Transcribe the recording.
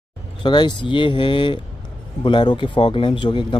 so guys ये है Bolero के फॉग लैम्प्स जो कि एकदम